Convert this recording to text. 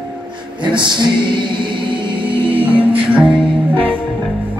In a steam train.